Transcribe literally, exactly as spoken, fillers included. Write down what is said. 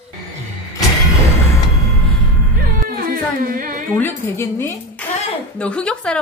어, 세상에. 올려도 되겠니? 너 흑역사라.